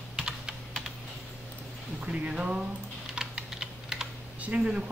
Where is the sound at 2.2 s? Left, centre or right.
Centre.